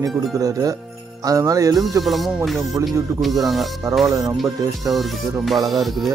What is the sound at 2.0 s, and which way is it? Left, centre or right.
Speech, centre.